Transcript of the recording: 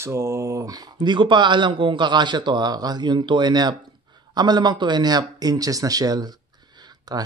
So, hindi ko pa alam kung kakasya to ha. Yung 2.5, malamang 2.5 inches na shell.